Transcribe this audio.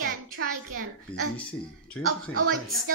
Again, try again. BBC. Oh, wait, still.